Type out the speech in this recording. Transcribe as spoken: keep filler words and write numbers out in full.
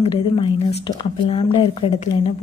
Minus two. அப்போ lambda இருக்கிற இடத்துல என்ன?